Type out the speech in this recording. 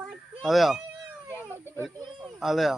അതെയോ? അതെയോ?